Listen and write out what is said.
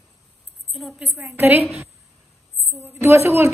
अच्छे नोट पे इसको एंड करें। तो अभी दुआ से बोलती।